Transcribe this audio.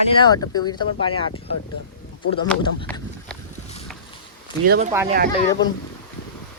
पाणी नाही वाटतं, विहिरीचं पण पाणी आटलं वाटतं. पुढं जाऊन बघू थांब. विहिरीचं पण पाणी आटलं, विहिरीचं पण.